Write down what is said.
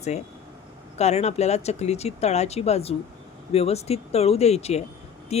आहे, कारण आपल्याला चकलीची तळाची बाजू व्यवस्थित तळू द्यायची आहे. ती.